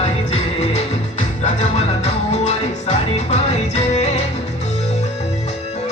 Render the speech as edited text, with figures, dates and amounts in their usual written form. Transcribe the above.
पाहिजे राजा, मला नऊवारी साडी पाहिजे.